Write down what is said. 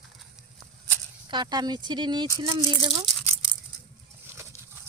কাটা মিছরি নিয়েছিলাম, দিয়ে দেবো।